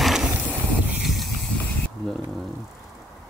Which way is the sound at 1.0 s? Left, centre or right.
Centre.